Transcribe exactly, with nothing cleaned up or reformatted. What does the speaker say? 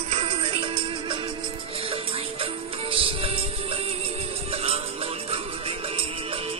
ꯈꯨꯗꯤꯡ ꯋꯥꯏꯊꯨꯡꯅꯁꯤ꯫ ꯂꯥꯡꯑꯣꯟ ꯈꯨꯗꯤꯡ꯫